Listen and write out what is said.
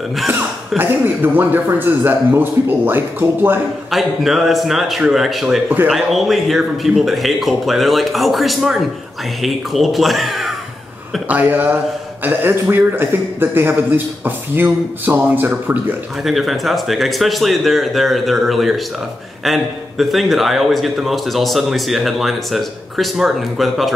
I think the one difference is that most people like Coldplay. No, that's not true, actually. Okay. I only hear from people that hate Coldplay. They're like, oh, Chris Martin, I hate Coldplay. It's weird. I think that they have at least a few songs that are pretty good. I think they're fantastic, especially their earlier stuff. And the thing that I always get the most is I'll suddenly see a headline that says, Chris Martin and Gwyneth Paltrow.